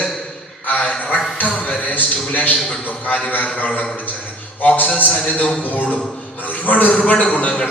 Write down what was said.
Rectum വരെ stimulation കിട്ടും. കാലി വയറിലെ വെള്ളം കുടിച്ചാൽ ഓക്സിജൻ സാന്നിധ്യം കൂടും. അങ്ങനെ ഒരുപാട് ഒരുപാട് ഗുണങ്ങൾ.